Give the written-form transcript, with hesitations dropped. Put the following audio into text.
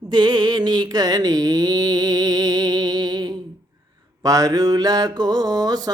దేనికని పరుల కోసం.